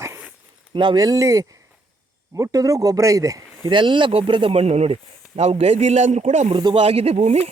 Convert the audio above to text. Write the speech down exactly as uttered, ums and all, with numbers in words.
ನಾವೆಲ್ಲಿ ಮುಟ್ಟಿದ್ರೂ ಗೊಬ್ಬರ ಇದೆ. ಇದೆಲ್ಲ ಗೊಬ್ಬರದ ಮಣ್ಣು ನೋಡಿ. ನಾವು ಗೈದಿಲ್ಲ ಅಂದರೂ ಕೂಡ ಮೃದುವಾಗಿದೆ ಭೂಮಿ.